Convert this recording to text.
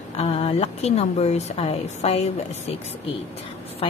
Lucky numbers ay 5, 6, 8.